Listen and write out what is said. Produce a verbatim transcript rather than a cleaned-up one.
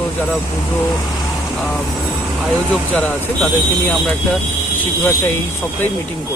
যারা পুজো আহ, আয়োজক যারা আছে, তাদেরকে নিয়ে আমরা একটা শীঘ্র একটা এই সপ্তাহে মিটিং করব।